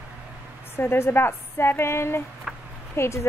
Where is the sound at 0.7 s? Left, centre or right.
Left.